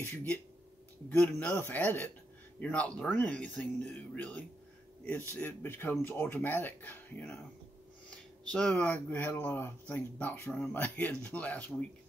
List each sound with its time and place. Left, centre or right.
0.1 s speech: left
8.5 s speech: centre